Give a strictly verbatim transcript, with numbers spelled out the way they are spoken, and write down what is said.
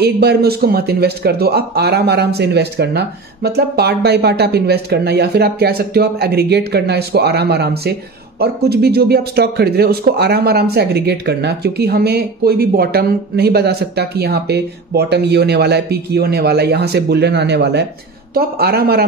एक बार में उसको मत इन्वेस्ट कर दो, आप आराम आराम से इन्वेस्ट करना, मतलब part by part आप इन्वेस्ट करना, या फिर आप कह सकते हो आप एग्रीगेट करना इसको आराम आराम से। और कुछ भी जो भी आप स्टॉक खरीद रहे हो उसको आराम आराम से एग्रीगेट करना, क्योंकि हमें कोई भी बॉटम नहीं बता सकता कि यहाँ पे बॉटम ये होने वाला है, पीक ये होने वाला है, यहाँ से बुल रन आने वाला है। तो आप आराम आराम।